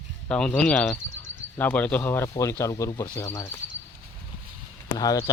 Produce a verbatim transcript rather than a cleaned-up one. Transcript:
તો વાંધો નહીં આવે, ના પડે તો સવારે પાણી ચાલુ કરવું પડશે અમારે. અને હવે.